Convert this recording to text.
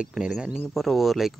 Like பண்ணிடுங்க. நீங்கள் போடுற ஒவ்வொரு லைக்.